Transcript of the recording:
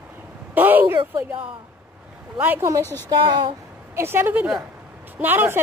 Banger for y'all. Like, comment, subscribe, and share the video. No, I don't share.